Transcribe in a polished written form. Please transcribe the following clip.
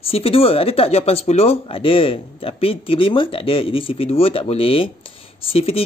Sifir 2 ada tak jawapan 10? Ada. Tapi 35 tak ada. Jadi sifir 2 tak boleh. Sifir